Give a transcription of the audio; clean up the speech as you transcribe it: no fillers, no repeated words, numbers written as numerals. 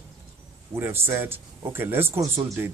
Would have said, okay, let's consolidate.